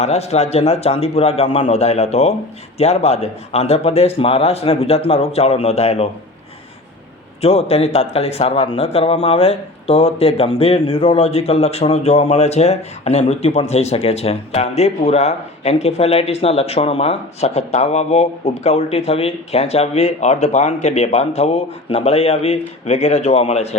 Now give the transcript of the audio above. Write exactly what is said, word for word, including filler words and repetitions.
મહારાષ્ટ્ર રાજ્યના ચાંદીપુરા ગામમાં નોંધાયેલ હતો. ત્યારબાદ આંધ્રપ્રદેશ, મહારાષ્ટ્ર અને ગુજરાતમાં રોગચાળો નોંધાયેલો. જો તેની તાત્કાલિક સારવાર ન કરવામાં આવે તો તે ગંભીર ન્યુરોલોજીકલ લક્ષણો જોવા મળે છે અને મૃત્યુ પણ થઈ શકે છે. ચાંદીપુરા એન્કેફેલાઇટિસના લક્ષણોમાં સખત તાવ આવવો, ઉબકા ઉલટી થવી, ખેંચ આવવી, અર્ધભાન કે બેભાન થવું, નબળાઈ આવવી વગેરે જોવા મળે છે.